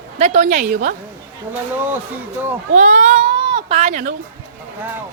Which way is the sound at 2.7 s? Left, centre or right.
Right.